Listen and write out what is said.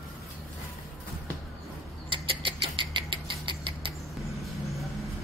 (no speech)